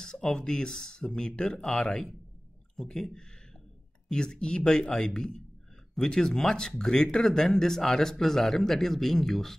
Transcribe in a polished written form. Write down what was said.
Of this meter Ri, okay, is E by IB, which is much greater than this RS plus RM that is being used.